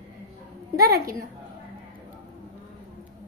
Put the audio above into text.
Dara gid na.